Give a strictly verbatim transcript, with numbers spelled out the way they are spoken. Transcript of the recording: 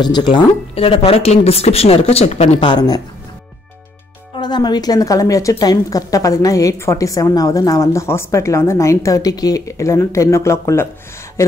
தெரிஞ்சுக்கலாம். இதோட product link டிஸ்கிரிப்ஷனில் இருக்குது, செக் பண்ணி பாருங்கள். அவ்வளோதான், நம்ம வீட்டிலேருந்து கிளம்பியாச்சு. டைம் கரெக்டாக பார்த்தீங்கன்னா eight forty seven ஆகுது. நான் வந்து ஹாஸ்பிட்டலில் வந்து நைன் தேர்ட்டிக்கு இல்லைன்னா டென் ஓ கிளாக்குள்ளே.